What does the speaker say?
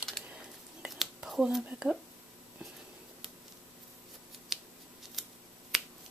I'm gonna pull that back up.